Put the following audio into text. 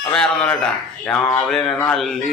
വേറെ ഒന്നും കേട്ടാ, രാവിലെ തന്നെ നല്ല.